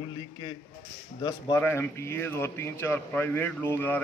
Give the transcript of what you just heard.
League के 10-12 MPAs और 3-4 private लोग आ रहे।